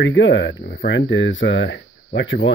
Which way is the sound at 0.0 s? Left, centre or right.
Left.